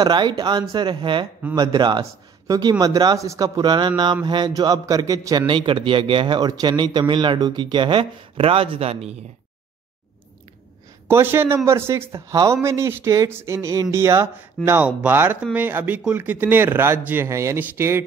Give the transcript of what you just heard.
Right answer है मद्रास, क्योंकि मद्रास इसका पुराना नाम है जो अब करके चेन्नई कर दिया गया है और चेन्नई तमिलनाडु की क्या है? राजधानी है। Question number 6, how many states in India now? Bharat में अभी कुल कितने राज्य हैं यानी स्टेट?